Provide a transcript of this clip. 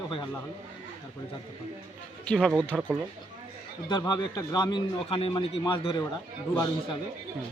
হই হাল্লা হলো, তারপরে জানতে পারলো। কিভাবে উদ্ধার করলো? উদ্ধারভাবে একটা গ্রামীণ ওখানে মানে কি মাছ ধরে ওরা ডুবারু হিসাবে।